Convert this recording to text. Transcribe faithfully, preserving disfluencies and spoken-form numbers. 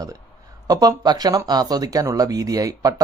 ഒപ്പം ഭക്ഷണം ആസ്വദിക്കാനുള്ള വീതിയായി പട്ട.